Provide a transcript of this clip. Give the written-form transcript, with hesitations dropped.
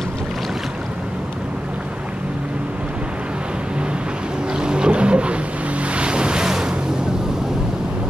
(no speech)